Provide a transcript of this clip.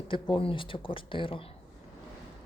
Повністю квартиру.